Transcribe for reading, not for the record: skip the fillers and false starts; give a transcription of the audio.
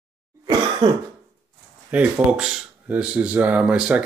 Hey folks, this is my second.